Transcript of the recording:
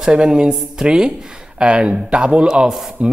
7 means 3, and double of